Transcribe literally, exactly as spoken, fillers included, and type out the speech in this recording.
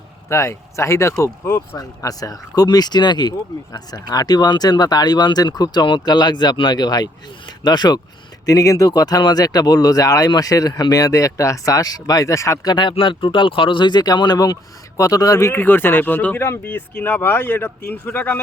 তাই চাহিদা খুব? খুব চাহিদা। আচ্ছা, খুব মিষ্টি নাকি? খুব মিষ্টি। আচ্ছা, আটি বানছেন বা তাড়ি বানছেন, খুব চমৎকার লাগছে আপনাকে ভাই। দর্শক, তিনি কিন্তু কথার মাঝে একটা বললো যে আড়াই মাসের মেয়াদে একটা চাষ। ভাই, তা সাত কাঠায় আপনার টোটাল খরচ হয়েছে কেমন এবং কত টাকা বিক্রি করছেন এই পর্যন্ত? গ্রাম বীজ কিনা ভাই, এটা তিনশো টাকা।